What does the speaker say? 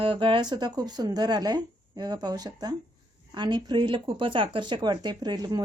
गळासुद्धा खूप सुंदर आला आहे, हे बघा, पाहू शकता. आणि फ्रिल खूपच आकर्षक वाटते फ्रिलमुळे.